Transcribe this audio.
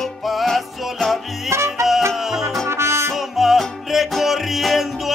Paso la vida, nomás recorriendo.